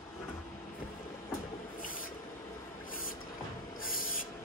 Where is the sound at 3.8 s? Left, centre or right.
Left.